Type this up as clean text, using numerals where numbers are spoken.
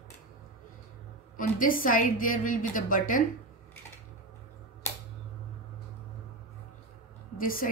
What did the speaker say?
On this side there will be the button. This side.